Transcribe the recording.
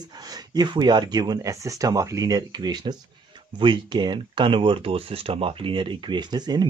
If we are given a system of linear equations, we can convert those system of linear equations in